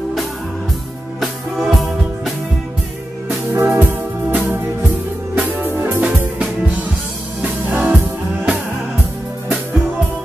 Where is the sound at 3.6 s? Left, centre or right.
Right.